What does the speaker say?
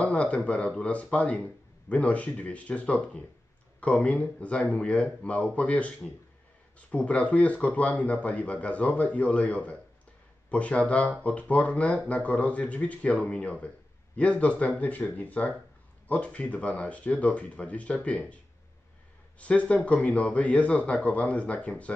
Maksymalna temperatura spalin wynosi 200 stopni. Komin zajmuje mało powierzchni. Współpracuje z kotłami na paliwa gazowe i olejowe. Posiada odporne na korozję drzwiczki aluminiowe. Jest dostępny w średnicach od FI 12 do FI 25. System kominowy jest oznakowany znakiem C.